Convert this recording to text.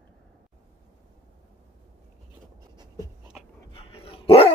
(no speech)